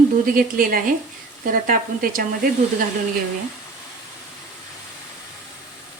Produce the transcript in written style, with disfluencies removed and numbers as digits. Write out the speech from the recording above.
दूध घेतलेलं आहे. तर आता आपण त्याच्यामध्ये दूध घालून घेऊया.